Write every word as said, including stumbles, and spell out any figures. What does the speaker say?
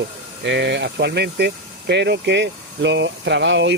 Eh, actualmente, pero que los trabajos.